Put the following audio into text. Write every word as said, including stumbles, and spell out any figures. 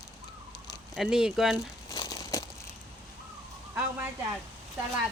อันนี้ก่อน เอามาจากตลาด